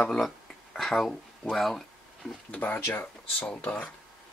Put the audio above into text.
Have a look how well the Badger solder.